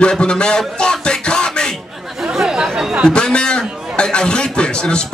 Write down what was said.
You open the mail, fuck, they caught me! You been there? I hate this, and